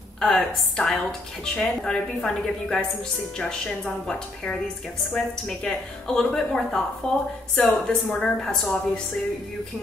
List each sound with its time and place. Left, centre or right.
0.2 s a woman's voice: centre